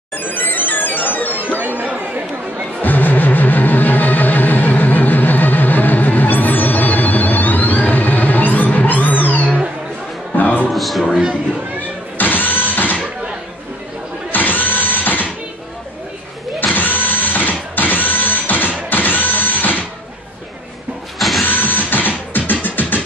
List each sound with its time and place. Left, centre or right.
0.2 s music: left
1.8 s chatter: right
2.8 s music: left
10.7 s music: centre
12.2 s music: left
14.3 s tools: left
16.5 s a sound: left
21.2 s mechanisms: centre
21.5 s music: left